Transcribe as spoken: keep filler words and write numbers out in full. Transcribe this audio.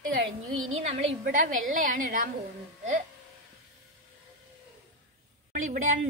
ഇട്ട് കഴിഞ്ഞു. ഇനി നമ്മൾ ഇവിടെ വെള്ളയാണ് ഇടാൻ പോകുന്നത്. നമ്മൾ ഇവിടെയാണ്.